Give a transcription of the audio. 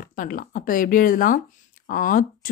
பண்ணலாம். அப்போ எப்படி எழுதலாம்? R.